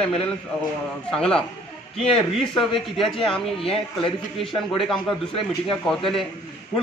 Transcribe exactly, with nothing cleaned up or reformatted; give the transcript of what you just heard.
M L N सांगलां की हे रिसर्वे कित्याचें, आमी हें क्लॅरिफिकेशन घडयेक आमकां दुसरे मिटिंगाक कळटलें. पूण.